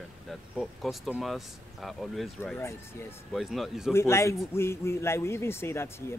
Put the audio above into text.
That customers are always right. Right, yes. But it's not. It's opposite. We even say that here.